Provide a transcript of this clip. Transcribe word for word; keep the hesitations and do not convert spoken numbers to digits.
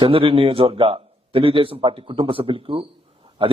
చంద్రగిరి నియోజకవర్గ తెలుగుదేశం పార్టీ కుటుంబ సభ్యులకు.